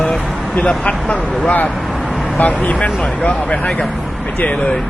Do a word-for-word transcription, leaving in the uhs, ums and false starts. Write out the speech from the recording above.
พีรพัฒน์มั่งหรือว่า บางทีแม่นหน่อยก็เอาไปให้กับไอเจเลย